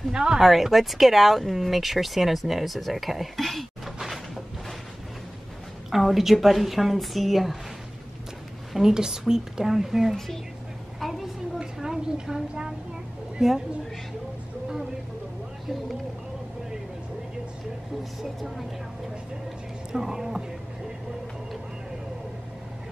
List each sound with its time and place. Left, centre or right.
0.2 s speech: centre
5.9 s speech: centre
8.7 s a woman's voice: centre
10.1 s speech: centre
11.0 s a sound: centre
11.6 s a sound: centre
13.4 s a woman's voice: centre
19.9 s a woman's voice: centre